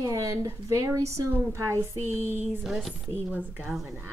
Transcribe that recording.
Very soon, Pisces. Let's see what's going